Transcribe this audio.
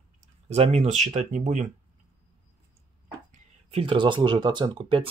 За минус считать не будем. Фильтр заслуживает оценку 5.